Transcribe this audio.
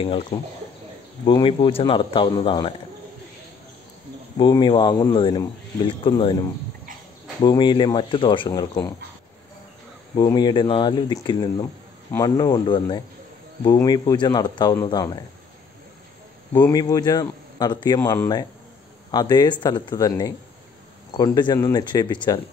കാര്യങ്ങൾക്കും ഭൂമിപൂജ നടത്താവുന്നതാണ്. ഭൂമി വാങ്ങുന്നതിനും വിൽക്കുന്നതിനും ഭൂമിയിലെ മറ്റു ദോഷങ്ങൾക്കും ഭൂമിയുടെ നാലു ദിക്കിൽ നിന്നും മണ്ണ് കൊണ്ടുവന്ന് ഭൂമിപൂജ നടത്താവുന്നതാണ്. ഭൂമിപൂജ നടത്തിയ മണ്ണ് അതേ സ്ഥലത്ത് തന്നെ കൊണ്ടുചെന്ന് നിക്ഷേപിച്ചാൽ.